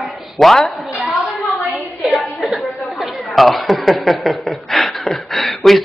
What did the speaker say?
What? Tell them how late you stayed up because you were so pumped about Oh. We